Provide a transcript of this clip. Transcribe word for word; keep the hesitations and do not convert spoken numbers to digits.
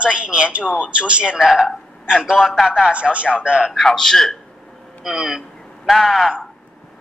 这一年就出现了很多大大小小的考试，嗯，那。